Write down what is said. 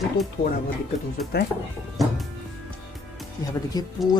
तो थोड़ा बहुत दिक्कत हो सकता है। यहाँ पे देखिए पूरा।